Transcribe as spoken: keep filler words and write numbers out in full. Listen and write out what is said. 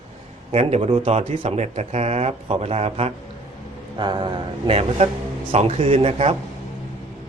งั้นเดี๋ยวมาดูตอนที่สำเร็จนะครับ ขอเวลาพัก แหนมไว้สักสองคืนนะครับ